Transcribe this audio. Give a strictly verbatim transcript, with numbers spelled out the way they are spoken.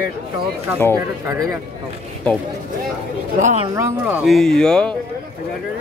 Top, Top. Top. Top. Lanang lah. Iya.